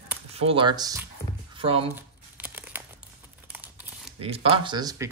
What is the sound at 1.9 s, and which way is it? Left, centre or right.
Crumpling, centre.